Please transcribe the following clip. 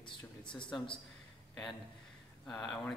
Distributed Systems, and I want to